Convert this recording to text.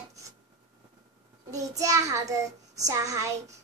你这样好的小孩。